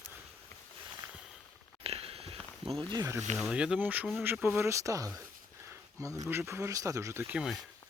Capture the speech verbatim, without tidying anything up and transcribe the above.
Молоді гриби, але я думав, що вони вже повиростали. Мали б вже повиростати, вже такими.